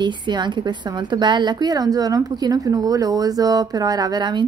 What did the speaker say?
Bellissima, anche questa molto bella. Qui era un giorno un pochino più nuvoloso, però era veramente